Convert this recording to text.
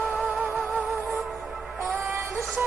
And the